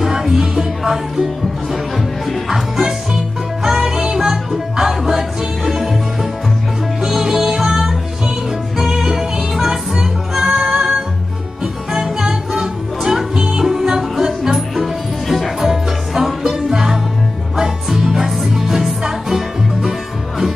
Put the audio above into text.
いっぱい。明石、有馬、淡路、君は知っていますか？いかがご貯金のこと。そんな街が好きさ。